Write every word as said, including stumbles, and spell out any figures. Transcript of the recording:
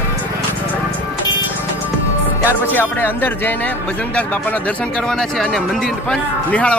ત્યાર પછી આપણે અંદર જઈને બજરંગદાસ બાપાના દર્શન કરવાના છે અને મંદિર પણ નિહાળવા.